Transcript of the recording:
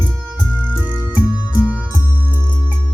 (no speech)